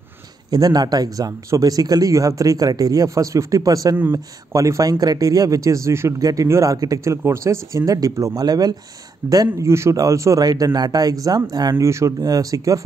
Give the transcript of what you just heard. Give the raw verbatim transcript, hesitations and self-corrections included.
In the NATA exam. So basically you have three criteria. First, fifty percent qualifying criteria, which is you should get in your architectural courses in the diploma level. Then you should also write the NATA exam and you should uh, secure.